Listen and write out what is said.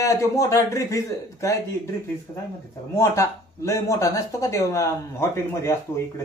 तो मोठा ड्रिफीज काय ती ड्रिफीज काय म्हणते त्याला, मोठा लय मोठा नसतो का ते हॉटेलमध्ये असतो इकडे.